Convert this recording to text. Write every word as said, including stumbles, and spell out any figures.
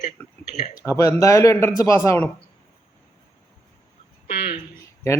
അപ്പൊ എന്തായാലും എൻട്രൻസ് പാസ്സാവണം. ഉം.